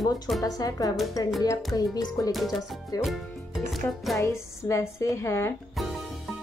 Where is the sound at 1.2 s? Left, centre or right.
Left.